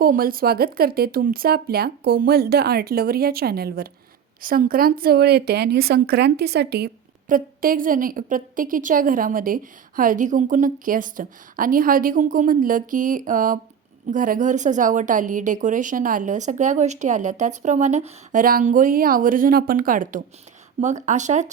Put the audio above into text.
कोमल स्वागत करते तुमचं आपल्या कोमल the art lover या चॅनलवर. संक्रांत जवळ येते आणि संक्रांतीसाठी प्रत्येकीच्या घरामध्ये हळदी कुंकू नक्की असतं. आणि हळदी कुंकू म्हणलं की घर सजावट आली, डेकोरेशन आलं, सगळ्या गोष्टी आल्या. त्याचप्रमाणे रांगोळी आवर्जून आपण काढतो. मग अशा.